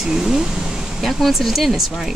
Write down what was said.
Y'all going to the dentist, right?